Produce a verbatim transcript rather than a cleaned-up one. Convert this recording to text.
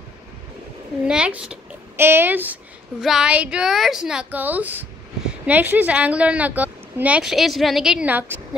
Next is Rider's Knuckles. Next is Angler Knuckles. Next is Renegade Knuckles.